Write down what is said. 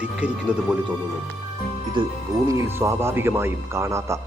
ധിക്കരിക്കുന്നത് പോലെ തോന്നുന്നു. ഇത് ഭൂമിയിൽ സ്വാഭാവികമായും കാണാത്ത